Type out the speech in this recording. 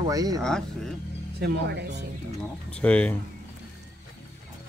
Agua ahí. Ah, sí. Se moja todo. No. Sí.